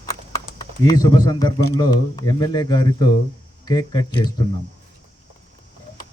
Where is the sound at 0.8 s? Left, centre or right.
Centre.